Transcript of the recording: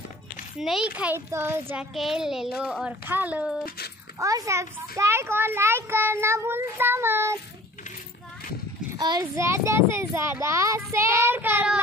नहीं खाई तो जाके ले लो और खा लो। और सब्सक्राइब और लाइक करना भूलता मत। और ज़्यादा से ज़्यादा शेयर करो।